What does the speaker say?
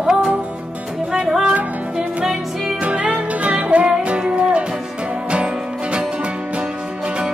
Hoop in mijn hart, in mijn ziel en mijn hele bestaan.